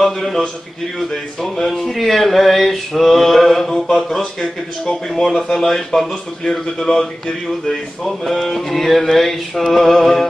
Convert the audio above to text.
Πάντων ενώσεως του Κυρίου δεηθόμεν. Κύριε ελέησον. Υπέρ του Πατρός και Αρχιεπισκόπου ημών Ναθαναήλ, παντός του κλήρου και του λαού του Κυρίου δεηθόμεν. Κύριε ελέησον.